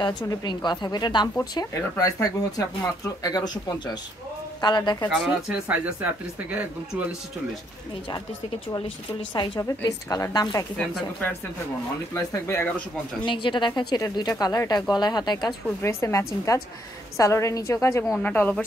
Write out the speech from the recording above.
চুনরি print করা থাকবে। এটার দাম পড়ছে, এটার প্রাইস থাকবে হচ্ছে আপু মাত্র 1150। কালার দেখাচ্ছি, কালার আছে, সাইজ আছে 38 থেকে একদম 44 46। এই যে 38 থেকে 44 46 সাইজ হবে, পেস্ট কালার, দামটা একই থাকছে, সেম থাকবে, প্যান্ট সেম থাকবে, অনলি প্রাইস থাকবে 1150। নেক্সট যেটা দেখাচ্ছি এটা দুইটা কালার, এটা গলায় হাতায় কাজ, ফুল ড্রেসে ম্যাচিং কাজ, সালোয়ারের নিচেও কাজ এবং ওড়নাটা অল ওভার।